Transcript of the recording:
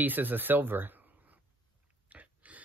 Pieces of silver.